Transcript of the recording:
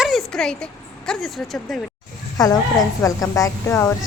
తీసుకురా అయితే కర్ర తీసుకురా చెప్దాం. Hello friends, welcome back to our.